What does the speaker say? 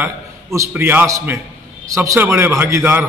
उस प्रयास में सबसे बड़े भागीदार।